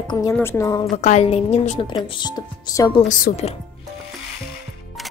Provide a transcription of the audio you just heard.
Мне нужно вокальный, мне нужно прям, чтобы все было супер.